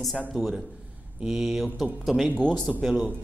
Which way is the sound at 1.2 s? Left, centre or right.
Centre.